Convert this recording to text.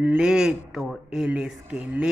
El esqueleto.